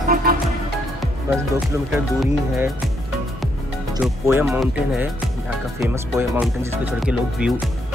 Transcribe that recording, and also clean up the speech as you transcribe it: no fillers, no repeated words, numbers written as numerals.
बस 2 किलोमीटर दूर ही है जो पोयम माउंटेन है, यहाँ का famous poem mountain, जिस पे चढ़ के लोग व्यू।